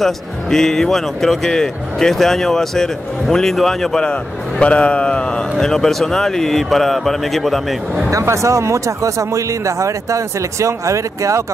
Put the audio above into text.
Y bueno, creo que este año va a ser un lindo año para en lo personal y para mi equipo también. Te han pasado muchas cosas muy lindas, haber estado en selección, haber quedado